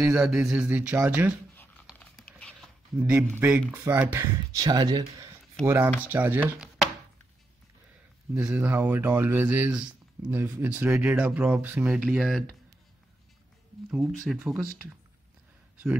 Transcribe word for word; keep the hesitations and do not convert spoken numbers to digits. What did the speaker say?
These are this is the charger, the big fat charger, four amps charger. This is how it always is. It's rated approximately at, oops, it focused. So